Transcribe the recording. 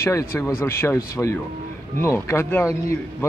И возвращают свое. Но когда они